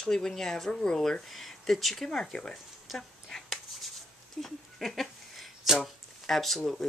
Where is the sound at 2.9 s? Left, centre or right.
Centre.